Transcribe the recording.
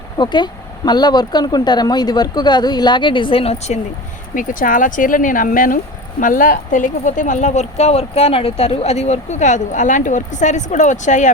Okay, మళ్ళీ work అనుకుంటారేమో, ఇది వర్క్ కాదు, ఇలాగే డిజైన్ వచ్చింది. మీకు చాలా చీరలు నేను అమ్మాను. మళ్ళీ తెలియకపోతే మళ్ళీ వర్కా వర్కా అని అడుగుతారు. అది వర్క్ కాదు. అలాంటి వర్క్ శారీస్ కూడా వచ్చాయి.